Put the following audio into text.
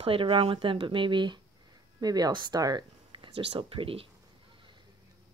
played around with them, but maybe I'll start because they're so pretty.